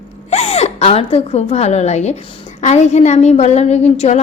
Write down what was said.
আমার তো খুব ভালো লাগে। আর এখানে আমি বললাম চলো।